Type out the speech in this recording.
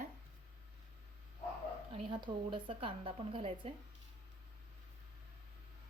आणि हा थोडासा कांदा पण घालायचा आहे.